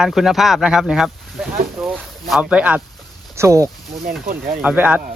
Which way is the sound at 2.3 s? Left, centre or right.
Centre.